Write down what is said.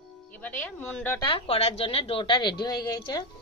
এবারে মন্ডটা করার জন্য ডোটা রেডি হয়ে গেছে।